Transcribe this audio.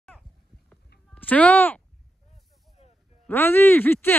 C'est bon. Vas-y, putain.